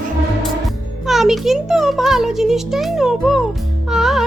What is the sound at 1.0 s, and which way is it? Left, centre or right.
A child's voice, centre.